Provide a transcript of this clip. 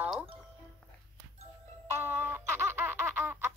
A.